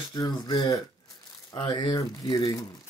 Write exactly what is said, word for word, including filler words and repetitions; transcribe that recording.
Questions that I am getting.